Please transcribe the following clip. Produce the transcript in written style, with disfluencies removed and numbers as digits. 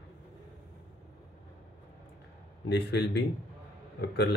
This will be occur.